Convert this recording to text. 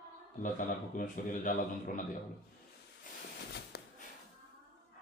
আল্লাহ তাআলার হুকুমে শরীরে জ্বালা যন্ত্রণা দেওয়া হলো।